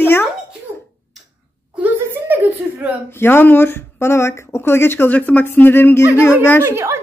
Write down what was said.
Ya? Klozetini de götürürüm. Yağmur bana bak. Okula geç kalacaksın. Bak sinirlerim geriliyor. Ver şu. Hayır.